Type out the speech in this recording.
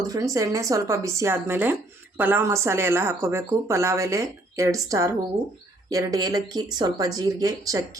Friends, ಎಣ್ಣೆ ಸ್ವಲ್ಪ ಬಿಸಿ ಆದಮೇಲೆ ಪಲಾವ್ ಮಸಾಲೆ ಎಲ್ಲ ಹಾಕ್ಕೋಬೇಕು. ಪಲಾವ್ ಎಲೆ, 2 ಸ್ಟಾರ್ ಹೂವು, 2 ಏಲಕ್ಕಿ, ಸ್ವಲ್ಪ ಜೀರಿಗೆ, ಚಕ್ಕೆ.